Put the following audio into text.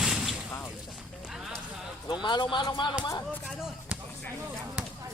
ข้าวเลย ลงมาลงมาลงมาลงมา